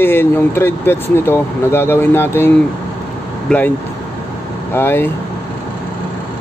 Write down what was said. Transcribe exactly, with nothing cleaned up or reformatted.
Yung thread pitch nito na gagawin nating blind ay.